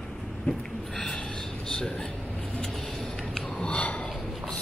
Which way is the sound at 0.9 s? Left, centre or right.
Centre.